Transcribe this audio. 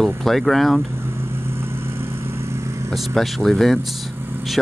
Little playground, a special events.